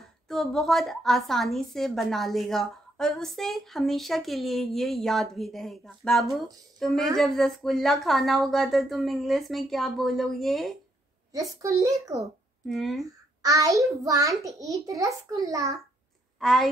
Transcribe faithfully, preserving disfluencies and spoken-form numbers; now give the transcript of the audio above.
तो वो बहुत आसानी से बना लेगा और उसे हमेशा के लिए ये याद भी रहेगा। बाबू, तुम्हें हाँ? जब रसगुल्ला खाना होगा तो तुम इंग्लिश में क्या बोलोगे? रसगुल्ले को हम्म I want eat rasgulla. I.